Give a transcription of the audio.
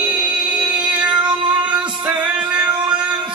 يرسل.